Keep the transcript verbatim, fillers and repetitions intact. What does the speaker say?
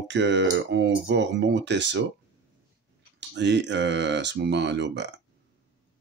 euh, on va remonter ça. Et euh, à ce moment-là, ben,